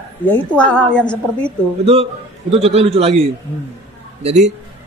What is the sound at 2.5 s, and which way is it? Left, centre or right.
Speech, right.